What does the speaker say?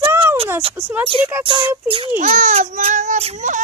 У нас, посмотри, какая есть.